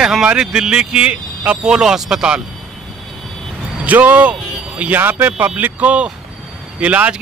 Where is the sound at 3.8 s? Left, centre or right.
Right.